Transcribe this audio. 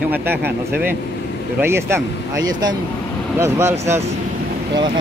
Ataja, no se ve, pero ahí están las balsas trabajando.